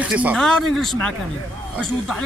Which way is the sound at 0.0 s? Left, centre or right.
Centre.